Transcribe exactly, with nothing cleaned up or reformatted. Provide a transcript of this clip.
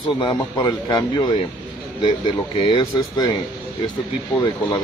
Nada más para el cambio de, de, de lo que es este, este tipo de con la.